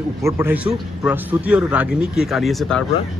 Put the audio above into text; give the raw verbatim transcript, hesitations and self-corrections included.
ওপৰত পঠাইছোঁ। প্ৰস্তুতি আৰু ৰাগিনী কেক আনি আছে তাৰ পৰা।